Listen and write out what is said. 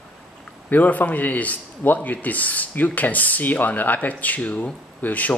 Mirror function is what you can see on the iPad 2 will show.